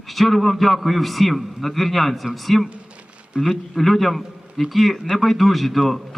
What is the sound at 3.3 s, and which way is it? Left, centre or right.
Speech, right.